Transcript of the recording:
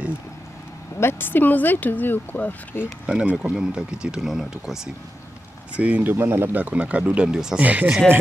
But simu zetu zikuwa free. Nani amekwambia mtu akicheat unaona tu kwa simu? Si ndio maana labda kuna kaduda ndio sasa.